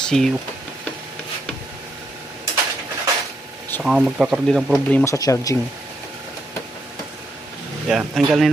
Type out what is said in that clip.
ECU. Saka magkakaroon din ng problema sa charging. Yan, tanggalin.